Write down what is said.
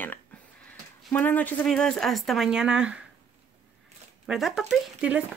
Buenas noches, amigas. Hasta mañana. ¿Verdad, papi? Diles.